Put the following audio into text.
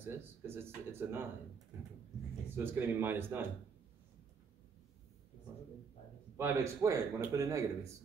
Is, because it's a 9. So it's going to be minus 9. 5x squared. When I put a negative, it's